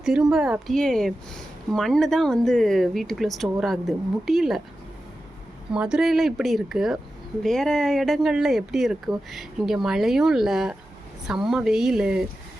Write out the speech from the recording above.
திரும்ப அப்படியே மண் தான் வந்து வீட்டுக்குள்ளே ஸ்டோர் ஆகுது. முடியல. மதுரையில் இப்படி இருக்குது, வேறு இடங்கள்ல எப்படி இருக்கும்? இங்கே மழையும் இல்லை, செம்ம வெயில்.